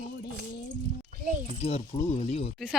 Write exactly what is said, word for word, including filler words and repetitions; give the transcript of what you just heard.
இங்கே ஒரு புழு வெளியே.